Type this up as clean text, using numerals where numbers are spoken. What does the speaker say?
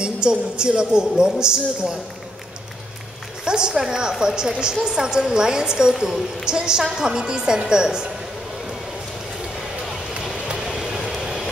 民众俱乐部龙狮团。 First runner-up for Traditional Southern Lions go to Chenshan Community Centers.